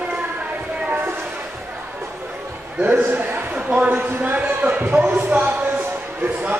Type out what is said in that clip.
There's an after party tonight at the post office. It's not